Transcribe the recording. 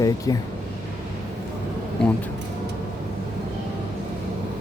Які. От.